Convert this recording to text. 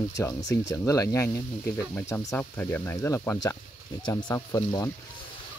Sinh trưởng rất là nhanh ấy, nhưng cái việc mà chăm sóc thời điểm này rất là quan trọng để chăm sóc phân bón.